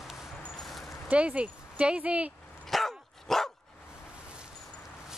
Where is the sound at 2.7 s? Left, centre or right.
Centre.